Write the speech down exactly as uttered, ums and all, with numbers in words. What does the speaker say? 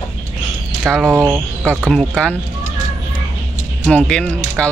Kalau kegemukan mungkin kalau.